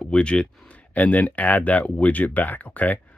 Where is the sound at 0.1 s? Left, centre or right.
Left.